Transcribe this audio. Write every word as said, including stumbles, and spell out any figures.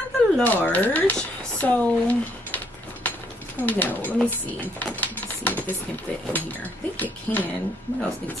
The large. So, oh no, let me see. Let's see if this can fit in here. I think it can. What else needs